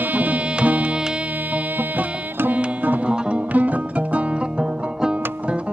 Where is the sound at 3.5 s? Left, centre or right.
Right.